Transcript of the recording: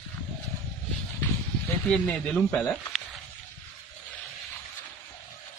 මේ තියෙන්නේ දෙලුම් පැල.